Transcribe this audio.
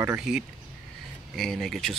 Water heat, and I could just